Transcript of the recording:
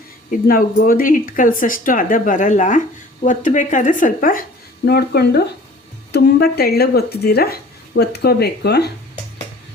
ಇದು ನಾವು ಗೋಧಿ ಹಿಟ್ಟು ಕಲಸಷ್ಟು ಹದ ಬರಲ್ಲ. ಒತ್ತಬೇಕಾದ್ರೆ ಸ್ವಲ್ಪ ನೋಡಿಕೊಂಡು ತುಂಬ ತೆಳ್ಳಗೆ ಒತ್ತದಿರ ಒತ್ಕೋಬೇಕು.